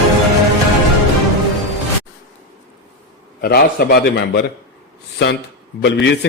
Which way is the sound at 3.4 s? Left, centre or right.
Left.